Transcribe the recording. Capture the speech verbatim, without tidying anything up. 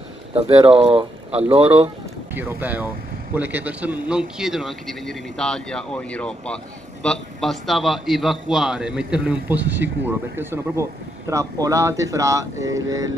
Davvero a loro. Europeo, quelle che persone non chiedono anche di venire in Italia o in Europa, ba- bastava evacuare, metterle in un posto sicuro, perché sono proprio trappolate fra eh, le,